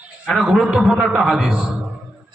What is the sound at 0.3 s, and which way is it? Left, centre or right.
A man's voice, centre.